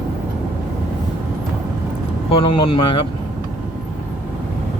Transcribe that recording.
พ่อน้องนนท์มาครับ